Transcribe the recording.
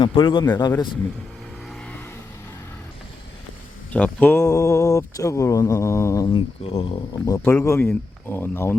벌금 내라 그랬습니다. 자, 법적으로는 그 뭐 벌금이 나온.